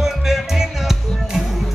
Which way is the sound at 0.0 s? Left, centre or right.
Centre.